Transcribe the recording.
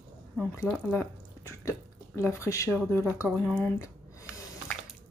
Donc là, toute la fraîcheur de la coriandre.